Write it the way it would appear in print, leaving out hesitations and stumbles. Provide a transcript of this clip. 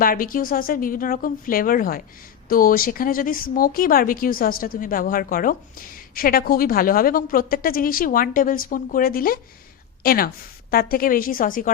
Barbecue সসের বিভিন্ন রকম ফ্লেভার হয়, তো সেখানে যদি স্মোকি বারবিকিউ সসটা তুমি ব্যবহার করো সেটা খুবই ভালো হবে। এবং প্রত্যেকটা জিনিসই 1 টেবিল স্পুন করে দিলে এনাফ, তার থেকে বেশি সসি করা।